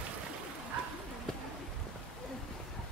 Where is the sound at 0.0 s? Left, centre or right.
Right.